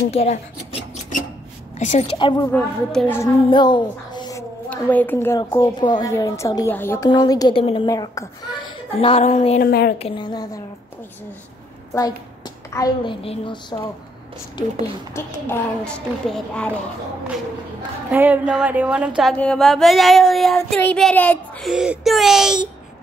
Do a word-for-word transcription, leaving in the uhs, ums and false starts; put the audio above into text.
Get a. I search everywhere, but there's no way you can get a GoPro here in Saudi. You can only get them in America. Not only in America, in other places like Ireland, and also stupid and stupid at it. I have no idea what I'm talking about, but I only have three minutes. Three.